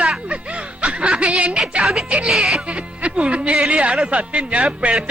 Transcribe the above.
എന്നെ ചോദിച്ചില്ലേ? കുഞ്ഞേലിയാണ് സത്യം. ഞാൻ.